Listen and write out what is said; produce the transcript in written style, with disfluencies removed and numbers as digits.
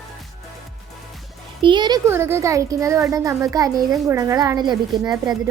ഈ ഒരു കുറുക്ക് കഴിക്കുന്നത് കൊണ്ട് നമുക്ക് അനേകം ഗുണങ്ങളാണ് ലഭിക്കുന്നത്.